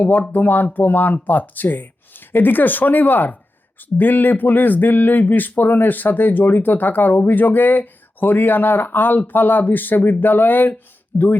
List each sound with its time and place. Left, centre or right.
0.0 s speech: left